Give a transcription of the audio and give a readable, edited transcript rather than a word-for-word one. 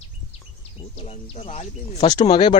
పూతలంతా రాలిపోయింది. First మగ.